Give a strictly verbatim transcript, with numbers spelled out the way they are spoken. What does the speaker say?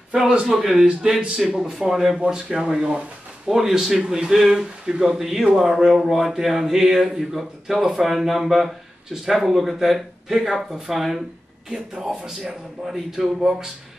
Fellas, look, it is dead simple to find out what's going on. All you simply do, you've got the U R L right down here, you've got the telephone number, just have a look at that, pick up the phone, get the office out of the bloody toolbox.